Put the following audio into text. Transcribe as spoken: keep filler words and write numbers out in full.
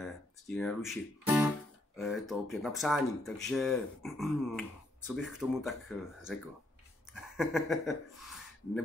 Stíny na duši. Je to opět na přání, takže co bych k tomu tak řekl?